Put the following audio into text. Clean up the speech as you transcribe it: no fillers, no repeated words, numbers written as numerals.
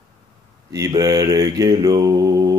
I bergelo.